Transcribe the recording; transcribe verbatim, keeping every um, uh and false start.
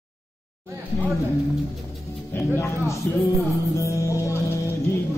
And I'm sure that he.